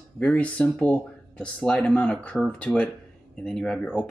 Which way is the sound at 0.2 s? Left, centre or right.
Centre.